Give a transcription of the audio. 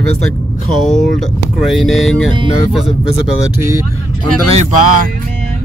It's like cold, raining, no visibility. On the way back.